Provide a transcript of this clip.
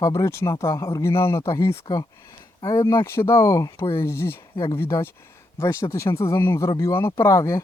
Fabryczna, ta oryginalna, ta chińska. A jednak się dało pojeździć, jak widać. 20 tysięcy ze mną zrobiła, no prawie.